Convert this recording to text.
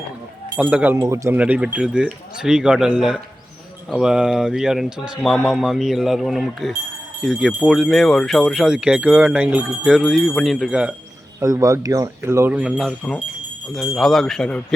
பந்தக்கால் முகூர்த்தம் நடைபெற்றது ஸ்ரீ கார்டனில். அவ விஆர்என் மாமா மாமி எல்லோரும் நமக்கு இதுக்கு எப்பொழுதுமே வருஷம் வருஷம் அது கேட்கவே வேண்டாம், எங்களுக்கு பேருதவி பண்ணிகிட்ருக்கா. அது பாக்கியம். எல்லோரும் நல்லா இருக்கணும். அந்த ராதாகிருஷ்ணர்.